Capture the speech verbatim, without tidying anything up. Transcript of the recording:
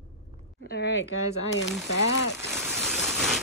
All right, guys, I am back.